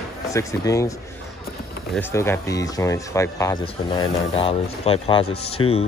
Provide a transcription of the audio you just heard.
60 beans. They still got these joints, Flightposites for $99. Flightposites 2